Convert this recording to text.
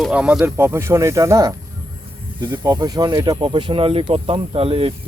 আমাদের প্রফেশন এটা না, যদি প্রফেশন এটা প্রফেশনালি করতাম তাহলে এই।